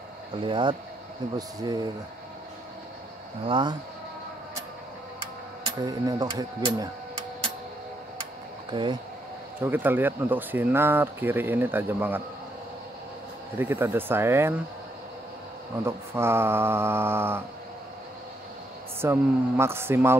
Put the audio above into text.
Lihat ini posisi nyala. Oke, ini untuk high beam ya. Oke, coba kita lihat untuk sinar kiri ini tajam banget. Jadi kita desain untuk semaksimal